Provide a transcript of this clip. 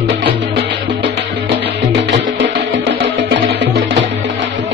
(no speech)